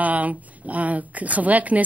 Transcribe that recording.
חברי הכנסת.